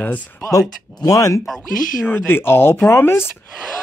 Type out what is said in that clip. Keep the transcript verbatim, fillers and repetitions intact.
But one, are we sure they all promised?